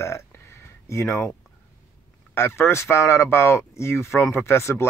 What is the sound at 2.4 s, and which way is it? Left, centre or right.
Speech, left.